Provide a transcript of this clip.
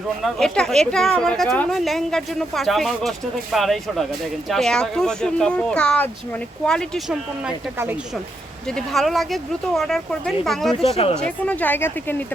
এটা এটা আমার কাছে মনে হয় লেহেঙ্গার জন্য পারফেক্ট। জামার গজটা থাকবে 250 টাকা। দেখেন 400 টাকা এত সুন্দর কাজ, মানে কোয়ালিটি সম্পন্ন একটা কালেকশন। যদি ভালো লাগে দ্রুত অর্ডার করবেন, বাংলাদেশের যে কোনো জায়গা থেকে নিতে।